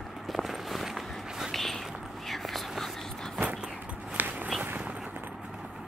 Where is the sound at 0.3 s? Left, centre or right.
Centre.